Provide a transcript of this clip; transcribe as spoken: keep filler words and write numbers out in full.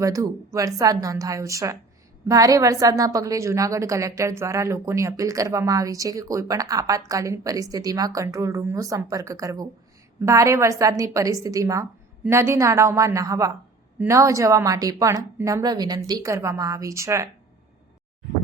વધુ વરસાદ નોંધાયો છે. ભારે વરસાદના પગલે જૂનાગઢ કલેક્ટર દ્વારા લોકોને અપીલ કરવામાં આવી છે કે કોઈપણ આપાતકાલીન પરિસ્થિતિમાં કંટ્રોલ રૂમનો સંપર્ક કરવો. ભારે વરસાદની પરિસ્થિતિમાં નદી નાળાઓમાં નહાવા ન જવા માટે પણ નમ્ર વિનંતી કરવામાં આવી છે.